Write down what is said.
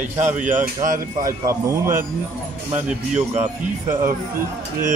Ich habe ja gerade vor ein paar Monaten meine Biografie veröffentlicht.